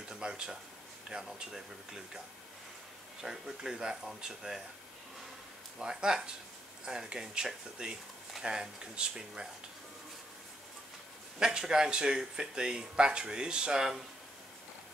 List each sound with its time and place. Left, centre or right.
0.1 s speech: centre
5.8 s speech: centre
11.3 s speech: centre